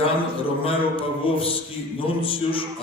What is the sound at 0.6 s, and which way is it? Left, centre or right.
A man's voice, left.